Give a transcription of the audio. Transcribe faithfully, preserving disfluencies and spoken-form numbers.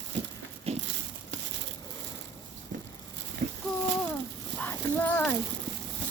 Лай.